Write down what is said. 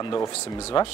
Ofisimiz var.